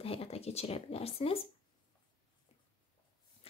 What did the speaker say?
Həyata keçirə bilərsiniz.